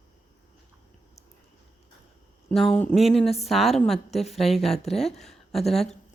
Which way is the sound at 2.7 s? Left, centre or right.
Centre.